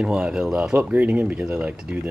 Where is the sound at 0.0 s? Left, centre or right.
Centre.